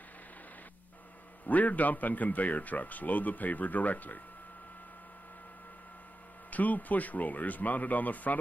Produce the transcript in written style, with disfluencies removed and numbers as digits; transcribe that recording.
Rear dump and conveyor trucks load the paver directly. Two push rollers mounted on the front